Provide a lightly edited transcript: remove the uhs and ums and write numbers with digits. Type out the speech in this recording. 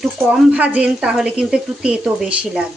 একটু কম ভাজেন তাহলে কিন্তু একটু তেতো বেশি লাগবে।